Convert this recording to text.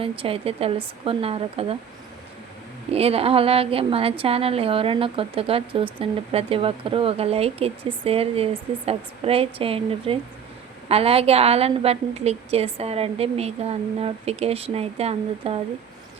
గురించి అయితే తెలుసుకున్నారు కదా. అలాగే మన ఛానల్ ఎవరైనా కొత్తగా చూస్తుంటే ప్రతి ఒక్కరూ ఒక లైక్ ఇచ్చి, షేర్ చేసి, సబ్స్క్రైబ్ చేయండి ఫ్రెండ్స్. అలాగే ఆల్ అని బటన్ క్లిక్ చేశారంటే మీకు నోటిఫికేషన్ అయితే అందుతుంది.